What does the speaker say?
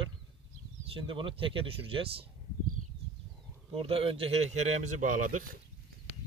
Şimdi bunu teke düşüreceğiz. Burada önce hereğimizi bağladık.